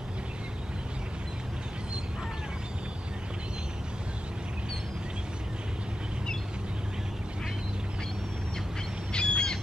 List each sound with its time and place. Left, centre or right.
9.1 s bird: centre